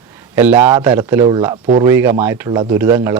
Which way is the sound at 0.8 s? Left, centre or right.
Centre.